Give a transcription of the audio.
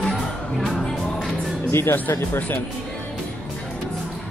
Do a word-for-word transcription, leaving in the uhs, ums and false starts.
Adidas thirty percent.